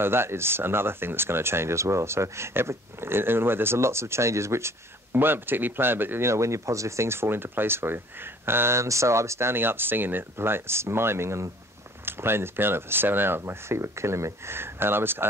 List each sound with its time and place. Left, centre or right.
0.0 s speech: right
5.1 s speech: right
6.2 s speech: right